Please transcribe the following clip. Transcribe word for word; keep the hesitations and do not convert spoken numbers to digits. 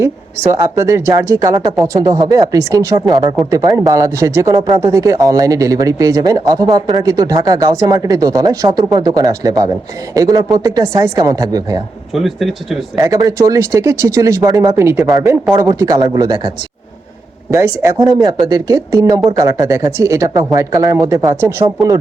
So আপনাদের যার যে কালারটা পছন্দ হবে, আপনি স্ক্রিনশট নিয়ে অর্ডার করতে পারেন। বাংলাদেশের যে কোনো প্রান্ত থেকে অনলাইনে ডেলিভারি পেয়ে যাবেন, অথবা আপনারা কিন্তু ঢাকা গাউসিয়া মার্কেটের দোতলায় সতেরো দোকানে আসলে পাবেন। এগুলোর প্রত্যেকটা সাইজ কেমন থাকবে ভাইয়া? চল্লিশ থেকে ছেচল্লিশ। একেবারে চল্লিশ থেকে ছেচল্লিশ বডি মাপে নিতে পারবেন। পরবর্তী কালারগুলো দেখাচ্ছি। গাইস, এখন আমি আপনাদেরকে তিন নম্বর কালারটা দেখাচ্ছি। এটা আপনার হোয়াইট কালারের মধ্যে পাচ্ছেন, সম্পূর্ণ।